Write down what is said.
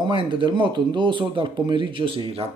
Aumento del moto ondoso dal pomeriggio sera.